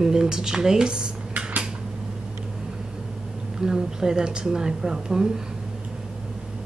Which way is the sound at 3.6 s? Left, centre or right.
Centre.